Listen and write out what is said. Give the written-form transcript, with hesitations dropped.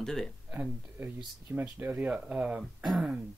Do it. And you mentioned earlier.